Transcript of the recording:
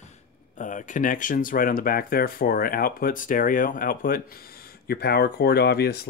Connections right on the back there for output, stereo output. Your power cord, obviously.